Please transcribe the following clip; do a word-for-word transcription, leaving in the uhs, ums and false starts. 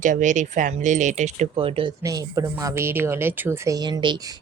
Zaveri family latest ఫొటోస్ని ఇప్పుడు మా వీడియోలో చూసేయండి.